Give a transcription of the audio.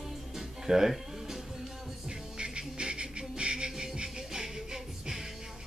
Okay.